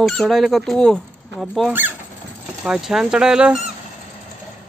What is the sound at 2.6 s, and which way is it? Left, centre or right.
Speech, centre.